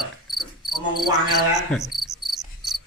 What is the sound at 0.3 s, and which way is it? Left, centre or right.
Cricket, centre.